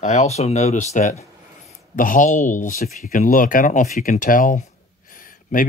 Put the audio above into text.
I also noticed that the holes, if you can look, I don't know if you can tell, maybe.